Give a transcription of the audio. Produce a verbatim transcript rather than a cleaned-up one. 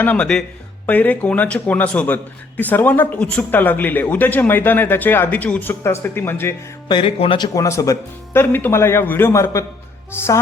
मैदानामध्ये पैरे कोणाचे कोणासोबत, ती सर्वांनाच उत्सुकता लागलेली आहे. उद्या जे मैदान आहे त्याच्या आधीची उत्सुकता असते ती म्हणजे पैरे कोणाचे कोणासोबत. तर मी तुम्हाला या व्हिडिओ मार्फत सहा.